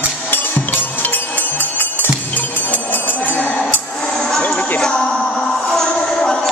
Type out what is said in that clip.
ไม่กิน